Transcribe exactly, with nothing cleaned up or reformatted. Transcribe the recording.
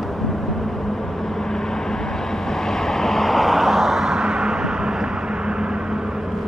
(no speech)